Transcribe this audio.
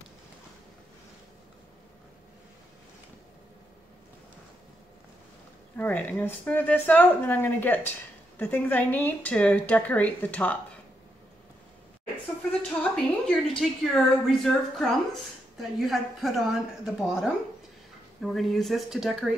All right, I'm going to smooth this out, and then I'm going to get the things I need to decorate the top. So for the topping, you're going to take your reserve crumbs that you had put on the bottom, and we're going to use this to decorate.